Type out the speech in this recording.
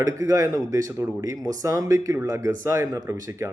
തടുക്കുക എന്ന ഉദ്ദേശത്തോടു കൂടി മൊസാംബിക്കിലുള്ള ഗസ എന്ന പ്രവിശ്യയ്ക്കാണ്.